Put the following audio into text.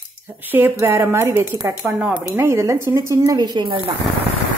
Shape வேற மாதிரி வச்சு கட் பண்ணோம் அப்படின்னா இதெல்லாம் சின்ன சின்ன விஷயங்கள் தான்.